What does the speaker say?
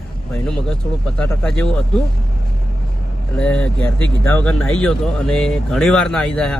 ભાઈનું મગજ થોડું 50% જેવું હતું, એટલે ઘેરથી કીધા વગર નાહી ગયો હતો અને ઘણી વાર નાહી જાય.